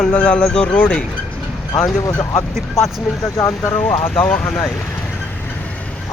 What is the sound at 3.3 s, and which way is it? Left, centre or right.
Speech, left.